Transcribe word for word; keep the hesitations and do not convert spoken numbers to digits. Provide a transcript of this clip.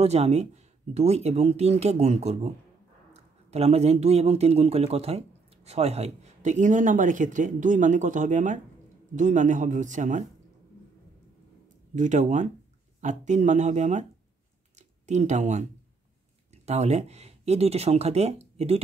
যে আমি দুই এবং তিনকে গুণ করব, তাহলে আমরা জানি দুই এবং তিন গুণ করলে কত হয়? ছয় হয়। তো ইউনারি নাম্বারের ক্ষেত্রে দুই মানে কত হবে আমার? দুই মানে হবে হচ্ছে আমার দুইটা ওয়ান, আর তিন মানে হবে আমার তিনটা ওয়ান। তাহলে এই দুইটা সংখ্যা দিয়ে এই দুইটা।